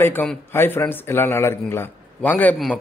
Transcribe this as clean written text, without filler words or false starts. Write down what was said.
வணக்கம். Hi friends, எல்லாம் நல்லா இருக்கீங்களா? வாங்க இப்போ நம்ம.